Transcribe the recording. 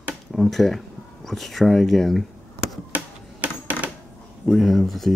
Okay, let's try again. We have the